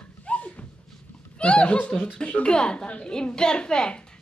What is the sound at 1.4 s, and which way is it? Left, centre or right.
A woman's voice, left.